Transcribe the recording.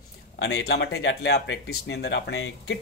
અને એટલા માટે જ આટલે આ પ્રેક્ટિસની અંદર આપણે.